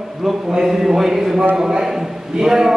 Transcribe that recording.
Block Committee YTF.